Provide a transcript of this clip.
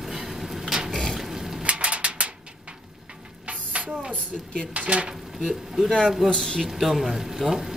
ソース、ケチャップ、裏ごしトマト。